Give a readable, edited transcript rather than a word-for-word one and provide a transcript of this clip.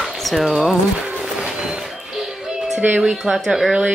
So today we clocked out early.